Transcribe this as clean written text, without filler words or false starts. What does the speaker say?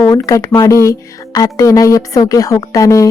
Phone cut ಮಾಡಿ ಅತ್ತೆನ ಎಪ್ಸೋಕೆ ಹೋಗ್ತಾನೆ.